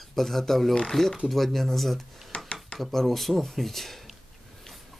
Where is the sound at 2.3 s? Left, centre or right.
Left.